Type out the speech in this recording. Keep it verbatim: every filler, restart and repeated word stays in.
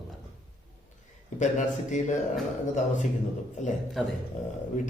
ഇപ്പം N R സിറ്റിയിൽ ആണ് അങ്ങ് താമസിക്കുന്നതും അല്ലേ? അതെ. ആ, വീട്ടിൽ.